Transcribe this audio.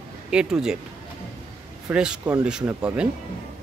A to Z fresh কন্ডিশনে পাবেন।